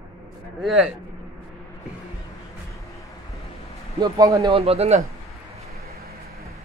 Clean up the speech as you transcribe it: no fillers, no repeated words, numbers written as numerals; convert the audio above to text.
ए, यो पङ्खा ल्याउनु पर्दैन।